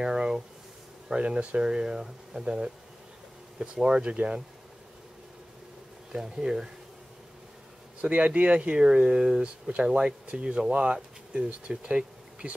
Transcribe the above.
Narrow right in this area, and then it gets large again down here. So the idea here is, which I like to use a lot, is to take a piece